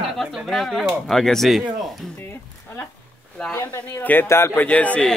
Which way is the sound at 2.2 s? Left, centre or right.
Left.